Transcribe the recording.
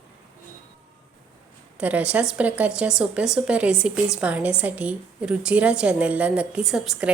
तर अशाच प्रकारच्या सोप्या सोप्या रेसिपीज पाहण्यासाठी रुचिरा चॅनलला नक्की सबस्क्राईब.